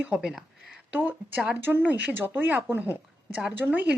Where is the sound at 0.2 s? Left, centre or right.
Centre.